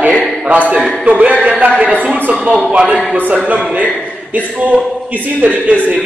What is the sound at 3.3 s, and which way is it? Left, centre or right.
A man's voice, right.